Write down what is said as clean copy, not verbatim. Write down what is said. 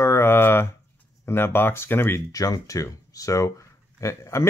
Are in that box going to be junk too. So I